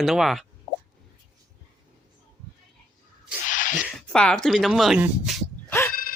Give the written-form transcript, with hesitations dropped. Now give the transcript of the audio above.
นะว่ะ ฟ้าจะเป็นน้ำมัน